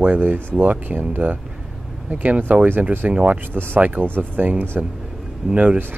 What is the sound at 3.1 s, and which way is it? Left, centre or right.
Speech, right.